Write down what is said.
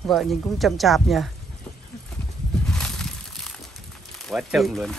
Vợ nhìn cũng chậm chạp nhỉ. Quá chậm luôn.